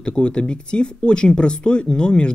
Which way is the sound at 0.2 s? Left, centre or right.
Left.